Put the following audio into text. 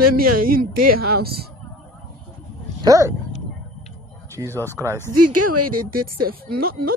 Wey me and him dey house. Hey! Jesus Christ. The girl wey dey date sef, not.